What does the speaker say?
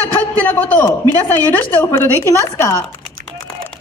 勝手なことを皆さん許しておくことできますか？